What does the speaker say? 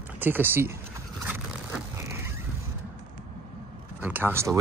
Take a seat and cast away.